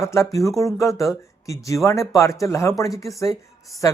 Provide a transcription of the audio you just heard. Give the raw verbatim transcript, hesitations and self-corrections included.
पार्थला पिहूकडून कळतं की जीवाने पार्थच्या लहानपणाचे किस्से.